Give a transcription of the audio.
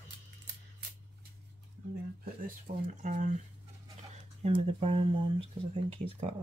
I'm going to put this one on in with the brown ones because I think he's got